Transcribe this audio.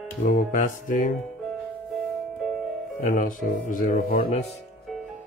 Low opacity and also zero hardness.